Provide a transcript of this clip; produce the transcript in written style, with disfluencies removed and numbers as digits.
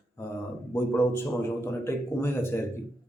বই পড়া উৎসাহ মানুষের মধ্যে অনেকটাই কমে গেছে আর কি।